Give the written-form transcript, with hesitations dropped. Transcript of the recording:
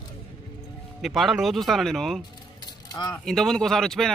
నీ పాటలు రోజు చూస్తాను నేను. ఇంతకుముందుకు ఒకసారి వచ్చిపోయినా.